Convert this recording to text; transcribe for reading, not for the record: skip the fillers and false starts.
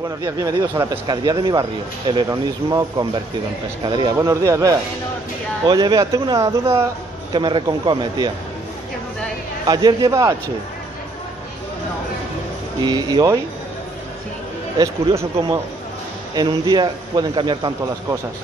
Buenos días, bienvenidos a la pescadería de mi barrio. El heronismo convertido en pescadería. Buenos días, Bea. Buenos días. Oye, Bea, tengo una duda que me reconcome, tía. ¿Qué duda es? Ayer lleva H. No. ¿Y hoy? Sí. Es curioso cómo en un día pueden cambiar tanto las cosas.